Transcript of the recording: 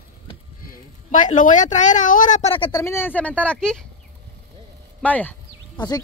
Vaya, lo voy a traer ahora para que termine de cementar aquí. Vaya, así.